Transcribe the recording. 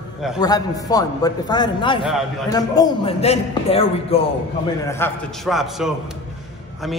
We're having fun. But if I had a knife, Yeah, I'd be like, and I'm boom, and then there we go. Come in and I have to trap. So, I mean.